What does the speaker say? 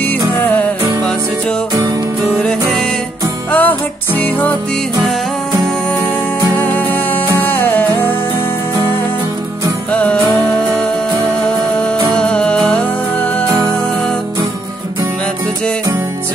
है, पास जो तू रहे आहट सी होती है। मैं तुझे।